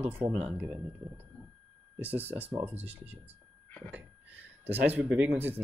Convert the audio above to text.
Formel angewendet wird. Ist das erstmal offensichtlich jetzt? Okay. Das heißt, wir bewegen uns jetzt in